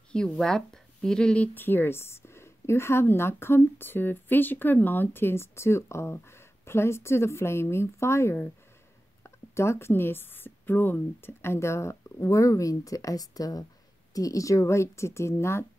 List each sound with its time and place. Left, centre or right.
0.3 s speech: centre
1.5 s a woman's voice: left